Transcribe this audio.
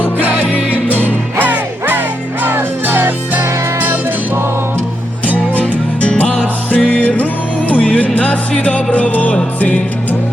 Україну. Гей, гей, розвеселимо. Марширують наші добровольці.